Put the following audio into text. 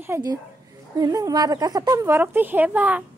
Haji. Nwng mar kakha tam borok tei heba.